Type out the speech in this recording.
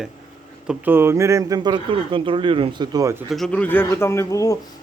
Тобто міряємо температуру, контролюємо ситуацію. Так що, друзі, як би там не було,